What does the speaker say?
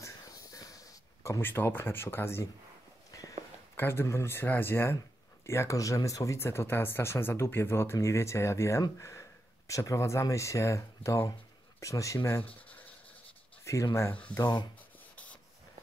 Komuś to opchnę przy okazji. W każdym bądź razie, jako że Mysłowice to teraz straszne zadupie, wy o tym nie wiecie, ja wiem. Przeprowadzamy się do... Przenosimy firmę do...